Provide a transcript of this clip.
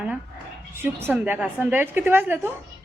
ना शुभ संध्याकाळ. संध्याकाळचे किती वाजले तू?